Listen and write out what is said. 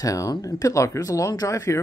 Town and Pitlochry. It was a long drive here.